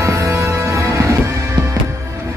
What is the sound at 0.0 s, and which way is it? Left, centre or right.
Music, right.